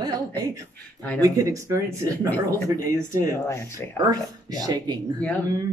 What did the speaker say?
Well, hey, we could experience it in our older days too. Well, actually, earth shaking. Yeah.